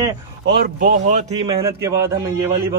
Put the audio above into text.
और बहुत ही मेहनत के बाद हमें ये वाली।